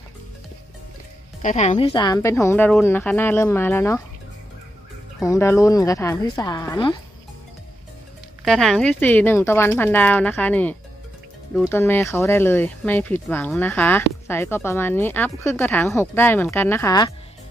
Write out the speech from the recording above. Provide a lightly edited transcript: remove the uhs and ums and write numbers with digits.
กระถางที่3เป็นหงส์ดารุณนะคะ หน้าเริ่มมาแล้วเนาะ หงส์ดารุณกระถางที่3กระถางที่4หนึ่งตะวันพันดาวนะคะนี่ ดูต้นแม่เขาได้เลยไม่ผิดหวังนะคะไซส์ก็ประมาณนี้อัพขึ้นกระถาง6ได้เหมือนกันนะคะ